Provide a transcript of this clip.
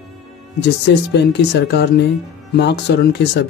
जिससे स्पेन की सरकार ने मार्क्स और उनके सभी।